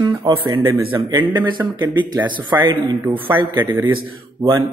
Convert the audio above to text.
Of endemism. Endemism can be classified into 5 categories. One